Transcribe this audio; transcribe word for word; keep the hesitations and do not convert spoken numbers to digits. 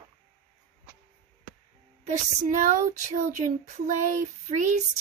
The snow children play freeze.